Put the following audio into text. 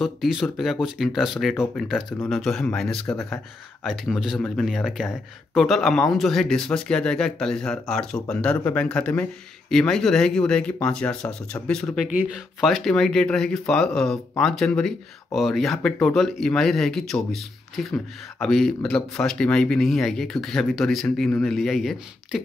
30 रुपये का कुछ interest rate of interest इन्होंने जो है माइनस कर रखा है। I think मुझे समझ में नहीं आ रहा क्या है। टोटल अमाउंट जो है डिसबर्स किया जाएगा 41,815 रुपये बैंक खाते में। EMI जो रहेगी वो रहेगी 5,726 रुपये की। First EMI date रहेगी 5 जनवरी और यहाँ पे टोटल EMI रहेगी 24, ठीक है। अभी मतलब फर्स्ट EMI भी नहीं आई है क्योंकि अभी तो रिसेंटली इन्होंने लिया ही है, ठीक।